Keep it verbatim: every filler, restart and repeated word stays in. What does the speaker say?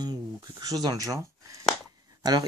ou quelque chose dans le genre. Alors.